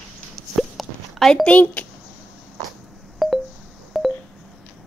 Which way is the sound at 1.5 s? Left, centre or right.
Left.